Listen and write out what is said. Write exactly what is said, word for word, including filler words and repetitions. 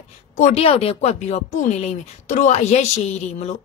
ကိုတယောက်တည်းကွက်ပြီးတော့ပုနေလိမ့်မယ်။သူတို့ကအရက်ရှည်ကြီးတွေမလို့။